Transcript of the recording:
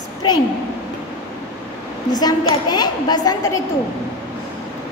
Spring, जिसे हम कहते हैं बसंत ऋतु।